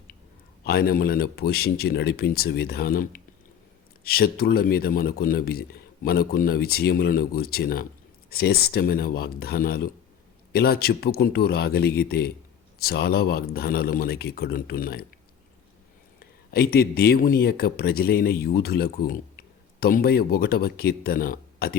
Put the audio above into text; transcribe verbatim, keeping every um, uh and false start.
ఆయన మనలను పోషించి నడిపించే విధానం, శత్రుల మీద మనకున్న వి మనకున్న విజయములను గూర్చిన శ్రేష్టమైన వాగ్దానాలు, ఇలా చెప్పుకుంటూ రాగలిగితే చాలా వాగ్దానాలు మనకి ఇక్కడుంటున్నాయి. అయితే దేవుని యొక్క ప్రజలైన యూదులకు తొంభై ఒకటవ కీర్తన అతి.